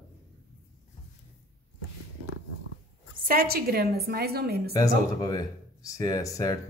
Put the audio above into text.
7 gramas, mais ou menos. Pesa a outra pra ver se é certo.